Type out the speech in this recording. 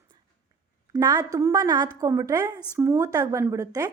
ತುಂಬ ನಾದ್ಕೊಂಬಿಟ್ರೆ ಸ್ಮೂತಾಗಿ ಬಂದ್ಬಿಡುತ್ತೆ.